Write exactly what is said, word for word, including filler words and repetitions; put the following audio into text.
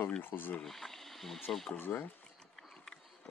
היא חוזרת. במצב כזה.